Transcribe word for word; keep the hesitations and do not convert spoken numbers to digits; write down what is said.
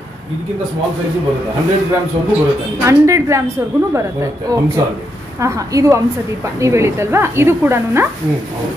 ಇದಕ್ಕಿಂತ small size ಬರುತ್ತೆ, hundred grams ವರೆಗೂ ಬರುತ್ತೆ. ಹಂಡ್ರೆಡ್ ಗ್ರಾಮ್ಸ್ ವರ್ಗು ಬರುತ್ತೆ. ಹಂಸ. ಹಾ ಹಾ ಇದು ಹಂಸದೀಪ ನೀವು ಹೇಳಿದ್ದಲ್ವಾ, ಇದು ಕೂಡ. ಹ್ಮ್.